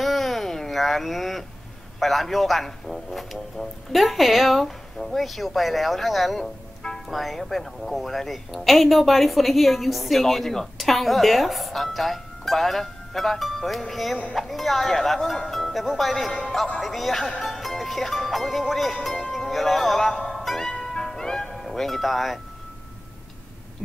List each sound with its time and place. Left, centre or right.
0.0 s a sound: centre
2.0 s a woman's voice: centre
16.3 s speech: centre
16.8 s a woman's voice: centre
19.3 s music: centre
21.6 s a woman's voice: centre